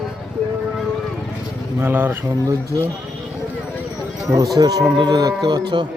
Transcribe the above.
মেলার সৌন্দর্য, ওরসের সৌন্দর্য দেখতে পাচ্ছ।